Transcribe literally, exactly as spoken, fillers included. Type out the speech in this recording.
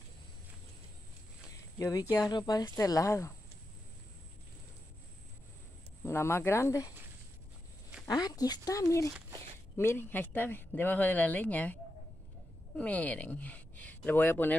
Yo vi que agarró para este lado. La más grande. Ah, aquí está, miren. Miren, ahí está, ve, debajo de la leña. Ve. Miren. Le voy a poner.